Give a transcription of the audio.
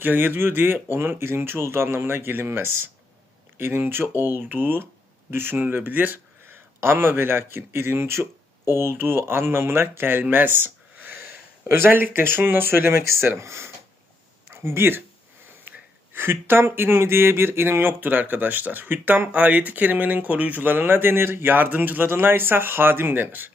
Yayılıyor diye onun ilimci olduğu anlamına gelinmez. İlimci olduğu düşünülebilir ama ve lakin ilimci olduğu anlamına gelmez. Özellikle şunu da söylemek isterim. 1. Hüddam ilmi diye bir ilim yoktur arkadaşlar. Hüddam ayeti kerimenin koruyucularına denir, yardımcılarına ise hadim denir.